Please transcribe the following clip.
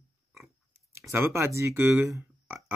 Ça ne veut pas dire que